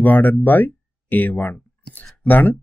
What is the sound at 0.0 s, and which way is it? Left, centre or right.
Speech, left.